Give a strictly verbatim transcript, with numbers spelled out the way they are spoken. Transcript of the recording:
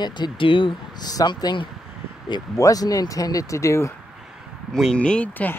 It to do something it wasn't intended to do, we need to